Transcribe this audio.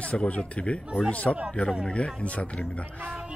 일석오조TV 오일석 여러분에게 인사드립니다.